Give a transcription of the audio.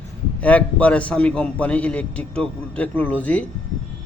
একবারে Sami company electric technology.